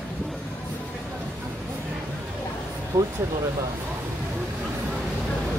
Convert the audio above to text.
돌체 노래방.